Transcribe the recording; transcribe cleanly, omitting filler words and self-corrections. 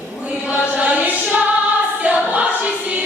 Ми бажаємо щастя вашій.